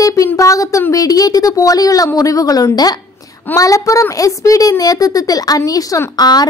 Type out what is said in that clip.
പിൻഭാഗത്തും വെടിയേറ്റതുപോലെയുള്ള മുറിവുകളുണ്ട്. മലപ്പുറം SP-യുടെ നേതൃത്വത്തിൽ അന്വേഷണം.